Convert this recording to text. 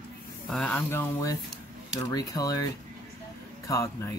I'm going with the recolored Cognite.